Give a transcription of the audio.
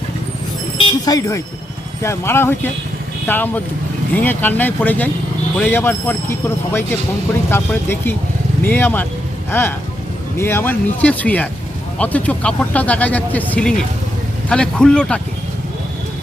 Suicide হয়েছে, যা মারা হয়েছে। তা আমার ভেঙে কান্নায় পড়ে যাই। পড়ে যাবার পর কী করে সবাইকে ফোন করি, তারপরে দেখি মেয়ে আমার, হ্যাঁ, মেয়ে আমার নিচে শুয়ে আছে, অথচ কাপড়টা দেখা যাচ্ছে সিলিংয়ে। তাহলে খুললোটাকে?